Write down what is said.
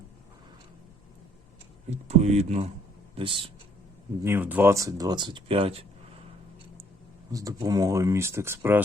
Відповідно, десь днів 20-25 з допомогою Міст Експрес.